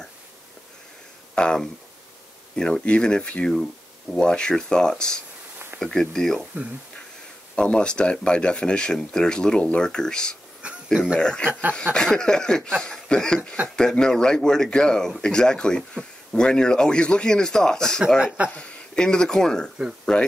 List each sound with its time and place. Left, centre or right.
1.3 s speech: centre
7.5 s speech: centre
10.6 s a sound: centre
11.1 s speech: centre